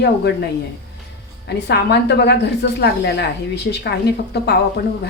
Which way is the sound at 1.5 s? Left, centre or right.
Left.